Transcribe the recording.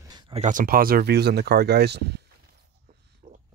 I got some positive reviews on the car, guys.